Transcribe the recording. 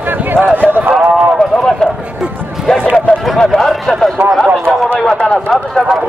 یکی را تشویق نکنه، هر تشویق، هر جوانای وطن است، هر.